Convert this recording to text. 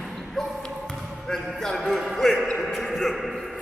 Go. And you gotta do it quick with two dribbles.